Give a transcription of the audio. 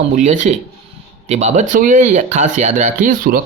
અમૂલ્ય છે. તે બાબત સૌએ ખાસ યાદ રાખી સુરક્ષા.